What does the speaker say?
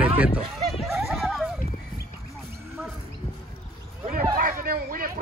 Teto.